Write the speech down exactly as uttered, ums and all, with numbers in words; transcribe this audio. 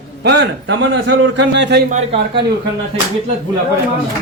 પણ તમને અસલ ઓળખાણ ના થઈ, મારી કારખાની ઓળખાણ ના થઈ, એટલે જ ભૂલા પડ્યા તમે.